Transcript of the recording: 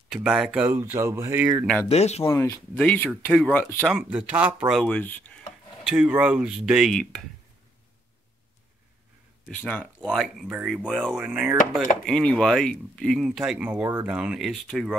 Tobaccos over here. Now this one is, these are two rows, the top row is two rows deep. It's not lighting very well in there, but anyway, you can take my word on it. It's two